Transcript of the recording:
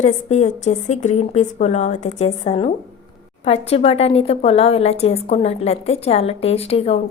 Recipe వచ్చేసి green peas pulao అయితే చేశాను. పచ్చి బఠానీతో పులావ్ ఇలా చేసుకున్నట్లయితే చాలా టేస్టీగా.